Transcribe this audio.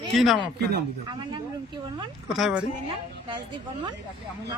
কি নাম আপনার? আমার নাম রুমকি বর্মন। কোথায় বাড়ি? ছেলের নাম রাজদীপ বর্মন।